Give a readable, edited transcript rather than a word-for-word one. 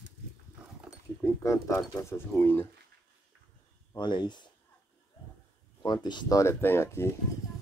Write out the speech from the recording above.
Fico encantado com essas ruínas. Olha isso. Quanta história tem aqui.